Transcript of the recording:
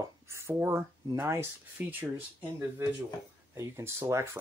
Four nice features individual that you can select from.